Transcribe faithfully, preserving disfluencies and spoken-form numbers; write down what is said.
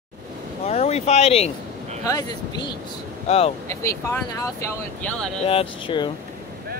Why are we fighting? Because it's beach. Oh. If we fought in the house, y'all would yell at us. That's true.